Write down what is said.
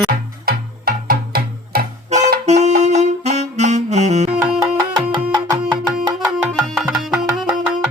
(no speech)